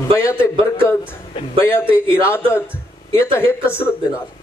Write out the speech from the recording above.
بیعت برکت، بیعت ارادت، اے تاں ہے کثرت دے نال۔